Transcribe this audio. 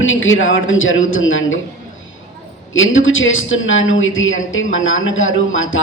ఓపెనింగ్కి రావడం జరుగుతుందండి. ఎందుకు చేస్తున్నాను ఇది అంటే, మా నాన్నగారు, మా